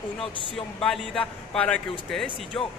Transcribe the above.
Una opción válida para que ustedes y yo